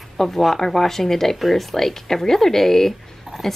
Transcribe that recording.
of washing the diapers like every other day.